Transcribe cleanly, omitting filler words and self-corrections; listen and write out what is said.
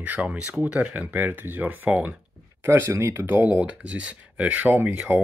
Xiaomi scooter and pair it with your phone. First you need to download this Xiaomi Home.